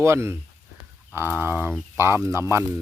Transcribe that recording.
วน ปาล์มน้ำมัน